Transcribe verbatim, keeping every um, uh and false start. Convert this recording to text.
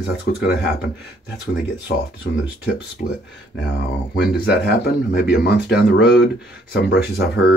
That's what's gonna happen. That's when they get soft. It's when those tips split. Now, when does that happen? Maybe a month down the road. Some brushes I've heard